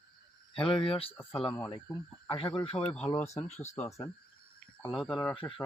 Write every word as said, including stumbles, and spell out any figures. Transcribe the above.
Hello viewers, আসসালামু আলাইকুম। আশা করি সবাই ভালো আছেন, সুস্থ আছেন। আল্লাহ তাআলার অশেষ।